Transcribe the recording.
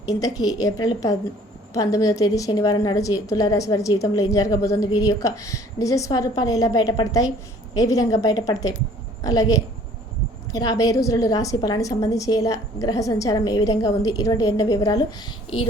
ఇంతకీ ఏప్రిల్ 19వ తేదీ శనివారం నాడు తులారాశి వారి జీవితంలో ఏం జరగబోతుంది, వీరి యొక్క నిజ స్వరూపాలు ఎలా బయటపడతాయి, ఏ విధంగా బయటపడతాయి, అలాగే రాబోయే రోజులలో రాశి ఫలానికి సంబంధించి ఎలా గ్రహ సంచారం ఏ విధంగా ఉంది, ఇటువంటి ఎన్నో వివరాలు ఈ.